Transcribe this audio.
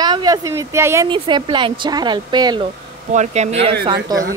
Cambio si mi tía Jenny se planchara el pelo. Porque miren, santo Dios.